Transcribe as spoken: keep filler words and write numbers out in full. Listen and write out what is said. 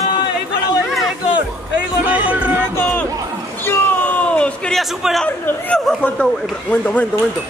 ¡He igualado el récord! ¡He igualado el récord! ¡Dios! ¡Quería superarlo! ¡Dios! Ha faltado... Eh, momento, momento, momento.